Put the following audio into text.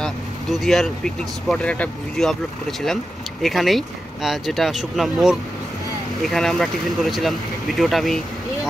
দুধিয়ার picnic স্পটের একটা video upload করেছিলাম এখানেই, যেটা শুকনা মোড়, এখানে আমরা টিফিন করেছিলাম। ভিডিওটা আমি